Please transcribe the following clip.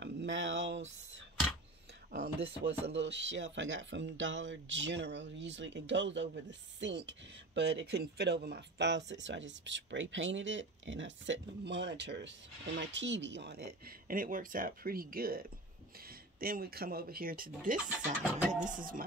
Mouse. This was a little shelf I got from Dollar General. Usually it goes over the sink, but it couldn't fit over my faucet, so I just spray painted it, and I set the monitors and my TV on it, and it works out pretty good. Then we come over here to this side. This is my